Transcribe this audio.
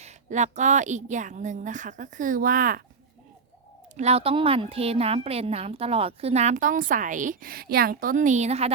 แล้วก็อีกอย่างหนึ่งนะคะก็คือว่า เราต้องหมั่นเทน้ำเปลี่ยนน้ำตลอดคือน้ำต้องใส อย่างต้นนี้นะคะ